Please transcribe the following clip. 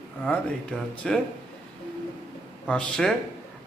আর এইটা হচ্ছে পাশে।